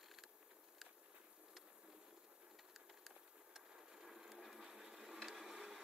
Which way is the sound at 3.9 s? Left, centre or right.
Centre.